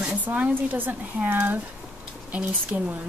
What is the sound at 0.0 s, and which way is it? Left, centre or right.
Speech, right.